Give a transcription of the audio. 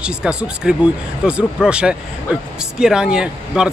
Przyciska subskrybuj, to zrób proszę wspieranie. Bardzo.